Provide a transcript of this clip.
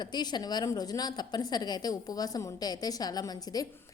ప్రతి శనివారం రోజున తప్పనిసరిగా అయితే ఉపవాసం ఉంటే అయితే చాలా మంచిది.